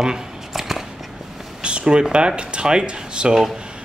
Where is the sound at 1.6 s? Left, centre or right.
Right.